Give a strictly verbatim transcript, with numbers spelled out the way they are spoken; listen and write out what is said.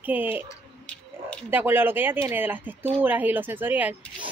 Que de acuerdo a lo que ella tiene, de las texturas y lo sensorial.